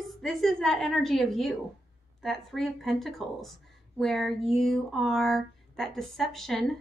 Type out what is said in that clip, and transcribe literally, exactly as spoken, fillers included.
This is that energy of you, that Three of Pentacles, where you are that deception.